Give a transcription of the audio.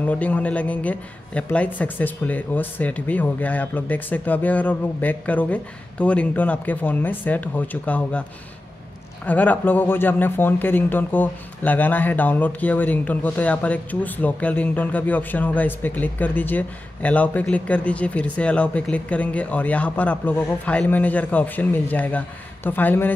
Downloading होने लगेंगे। Apply successfully, वो सेट भी हो गया है, आप लोग देख सकते हो। अभी अगर आप लोग बैक करोगे तो वो रिंगटोन आपके फ़ोन में सेट हो चुका होगा। अगर आप लोगों को जो अपने फ़ोन के रिंगटोन को लगाना है, डाउनलोड किए हुए रिंगटोन को, तो यहाँ पर एक choose local ringtone का भी ऑप्शन होगा, इस पर क्लिक कर दीजिए, अलाउ पे क्लिक कर दीजिए, फिर से अलाउ पे क्लिक करेंगे और यहाँ पर आप लोगों को फाइल मैनेजर का ऑप्शन मिल जाएगा। तो फाइल मैनेजर।